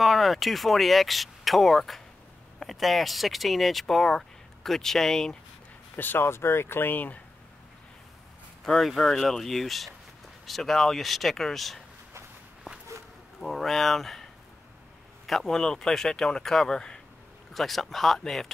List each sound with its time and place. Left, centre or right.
0.0 s speech: centre
5.9 s speech: left
8.8 s speech: centre
13.4 s speech: centre
17.6 s speech: centre